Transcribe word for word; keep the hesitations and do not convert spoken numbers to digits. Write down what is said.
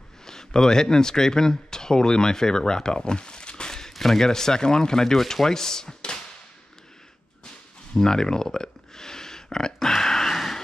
By the way, Hittin' and Scrapin', totally my favorite rap album. Can I get a second one? Can I do it twice? Not even a little bit. All right.